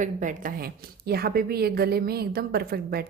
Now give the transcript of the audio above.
बैठता है। यहाँ पे भी ये गले में एकदम परफेक्ट बैठता।